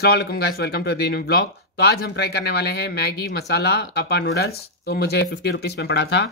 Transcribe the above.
अस्सलाम guys, welcome to the new blog. तो आज हम ट्राई करने वाले हैं मैगी मसाला कप्पा नूडल्स। तो मुझे 50 रुपीज़ में पड़ा था।